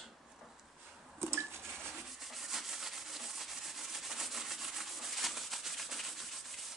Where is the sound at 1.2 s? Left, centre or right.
Right.